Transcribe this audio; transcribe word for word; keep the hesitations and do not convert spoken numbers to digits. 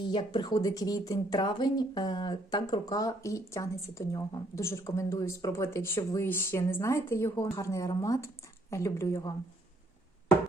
І як приходить квітень, травень, так рука і тягнеться до нього. Дуже рекомендую спробувати, якщо ви ще не знаєте його. Гарний аромат, люблю його.